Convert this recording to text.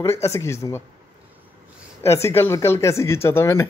पकड़ ऐसे खींच दूंगा। ऐसी कल कल कैसे खींचा था मैंने।